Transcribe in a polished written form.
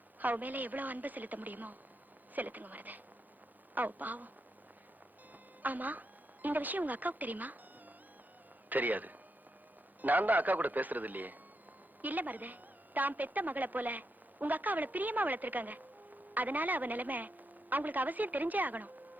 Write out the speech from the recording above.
அவ மேல எவ்வளவு அன்பு செலுத்த முடியுமோ செலுத்துங்க மருது. அவ பாவம். ஆமா, இந்த விஷயம் உங்க அக்காவுக்கு தெரியுமா? தெரியாது. நான் தான் அக்கா கூட பேசுறது இல்லையே. இல்ல மருது, தாம் பெத்த மகளை போல உங்க அக்கா அவளை பிரியமா வளர்த்திருக்காங்க. அதனால அவ நிலைமை அவங்களுக்கு அவசியம் தெரிஞ்சே ஆகணும்.